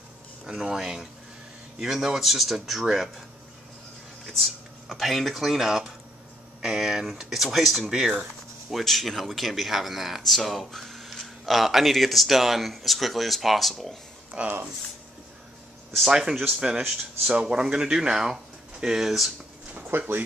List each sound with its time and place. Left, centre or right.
0.5 s speech: centre
4.3 s speech: centre
14.3 s speech: centre
16.1 s speech: centre
19.7 s speech: right